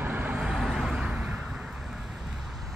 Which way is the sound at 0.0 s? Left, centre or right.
Right.